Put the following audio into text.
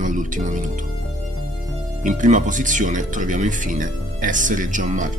All'ultimo minuto. In prima posizione troviamo infine Essere John Mark.